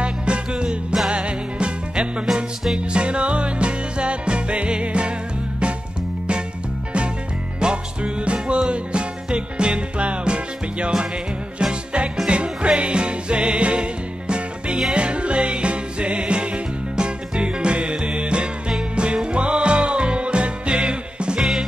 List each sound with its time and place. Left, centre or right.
0.0 s music: right
7.6 s music: right
12.3 s music: right